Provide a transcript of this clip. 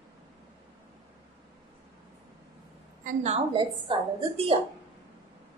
And now let's color the diya.